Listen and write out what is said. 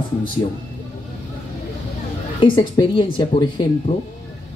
Función. Esa experiencia, por ejemplo,